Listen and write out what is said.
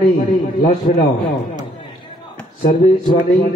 Last winner. Service warning.